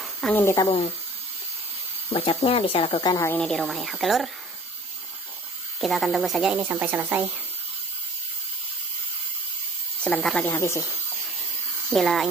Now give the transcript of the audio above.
Angin di tabung bocapnya bisa lakukan hal ini di rumah ya. Oke lur, kita akan tunggu saja ini sampai selesai. Sebentar lagi habis sih. Bila